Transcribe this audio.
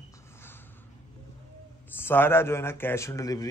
सारा जो है ना cash on delivery.